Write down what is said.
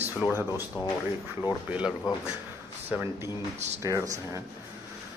Floor है दोस्तों और एक फ्लोर पे लगभग 17 स्टेयर्स हैं।